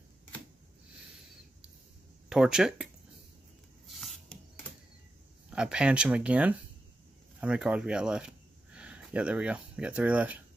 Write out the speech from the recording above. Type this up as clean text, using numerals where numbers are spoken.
Torchic. I Pancham again. How many cards we got left? Yeah, there we go. We got 3 left.